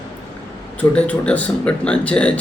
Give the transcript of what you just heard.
छोट्या छोट्या संघटनांच्या.